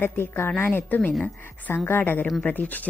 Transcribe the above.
താരത്തെ കാണാനെത്തുമെന്ന് സംഘാടകരും പ്രതീക്ഷിച്ചിരുന്നു.